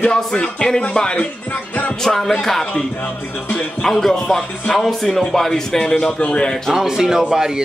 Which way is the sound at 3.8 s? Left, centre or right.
Centre.